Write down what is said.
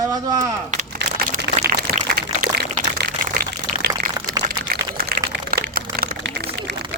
वाजवा.